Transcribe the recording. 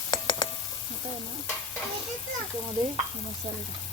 आता आहे ना, त्याच्यामध्ये हे मसाले टाक.